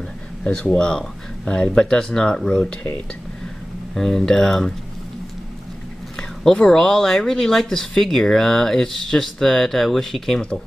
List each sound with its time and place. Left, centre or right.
0.4 s speech: centre
3.9 s speech: centre
6.1 s speech: centre